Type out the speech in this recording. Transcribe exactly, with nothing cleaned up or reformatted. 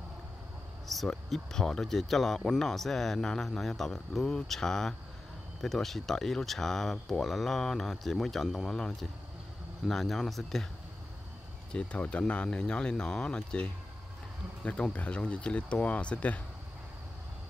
Rồi ít bỏ đó chỉ cho là uốn nó sẽ na na nó tao lú trà bây giờ chỉ tại lú trà bỏ là lo nó chỉ mới chọn đồng nó lo chỉ na nhỏ nó sẽ tiền chỉ thầu cho na này nhỏ lên nó nó chỉ nhà công phải giống gì chỉ lấy to sẽ tiền.